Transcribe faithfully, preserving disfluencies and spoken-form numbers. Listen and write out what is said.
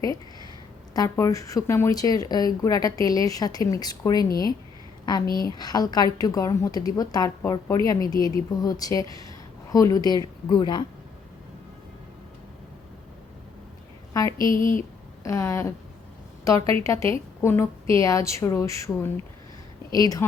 তারপর শুকনা মরিচের গুঁড়াটা তেলের সাথে মিক্স করে নিয়ে আমি হালকা একটু গরম হতে দিব। তারপর পরই আমি দিয়ে দিব হচ্ছে হলুদের গুঁড়া। আর এই তরকারিটাতে কোনো পেঁয়াজ, রসুন এই ধরনের।